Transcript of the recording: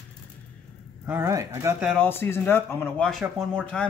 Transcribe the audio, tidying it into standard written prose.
All right, I got that all seasoned up. I'm gonna wash up one more time.